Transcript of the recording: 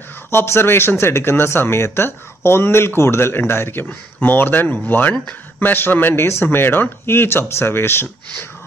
Observations എടുക്കുന്ന സമയത്ത് ഒന്നിൽ കൂടുതൽ ഉണ്ടായിരിക്കും. More than one measurement is made on each observation.